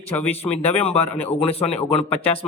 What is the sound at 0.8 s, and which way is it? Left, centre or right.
Speech, centre.